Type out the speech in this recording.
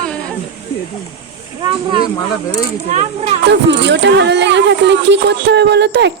তো ভিডিওটা ভালো লেগে থাকলে কি করতে হবে বলো তো?